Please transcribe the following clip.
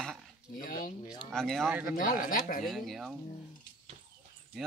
Nghệ An. À, Nghệ An. Nó là bác rồi đấy. Nghệ An.